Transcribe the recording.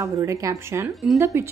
அவரோட கேப்ஷன். இந்த பிக்சர்.